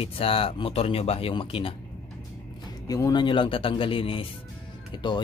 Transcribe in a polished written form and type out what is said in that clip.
Sa motor nyo ba yung makina. Yung una nyo lang tatanggalin is ito.